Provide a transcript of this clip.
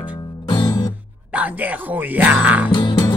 Да нихуя!